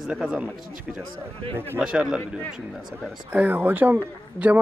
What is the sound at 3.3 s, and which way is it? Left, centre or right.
Speech, right.